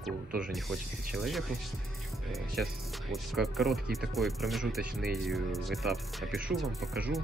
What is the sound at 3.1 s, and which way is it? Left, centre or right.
Speech, centre.